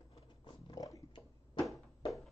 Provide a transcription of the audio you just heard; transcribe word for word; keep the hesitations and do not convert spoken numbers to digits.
Bye.